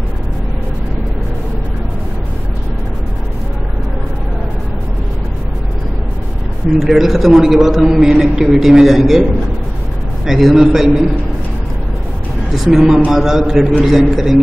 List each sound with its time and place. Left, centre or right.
6.8 s a man's voice: centre
10.2 s a man's voice: centre
12.5 s a man's voice: centre